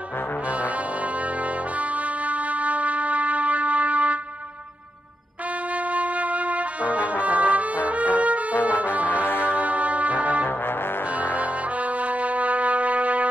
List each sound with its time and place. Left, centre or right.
0.5 s brass instrument: right
5.7 s music: right
9.6 s music: right